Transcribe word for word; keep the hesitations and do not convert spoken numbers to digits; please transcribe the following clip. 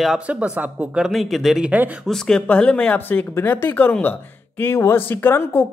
आपसे, बस आपको करने की देरी है। उसके पहले मैं आपसे एक विनती करूंगा कि वशीकरण को।